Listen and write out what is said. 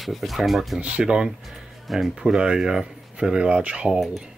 that the camera can sit on and put a fairly large hole.